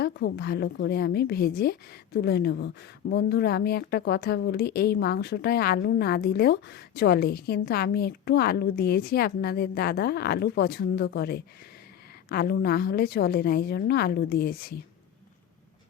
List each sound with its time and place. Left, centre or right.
0.0 s speech: left